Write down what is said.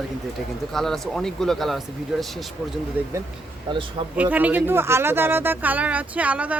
কিন্তু এটা কিন্তু কালার আছে, অনেকগুলো কালার আছে। ভিডিওটা শেষ পর্যন্ত দেখবেন, তাহলে সবগুলো এখানে কিন্তু আলাদা আলাদা কালার আছে, আলাদা।